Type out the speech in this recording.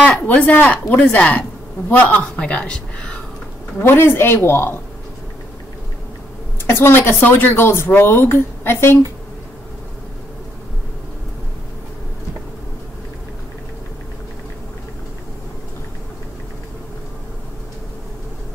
What is that? What is that? What? Oh my gosh. What is AWOL? It's when like a soldier goes rogue, I think.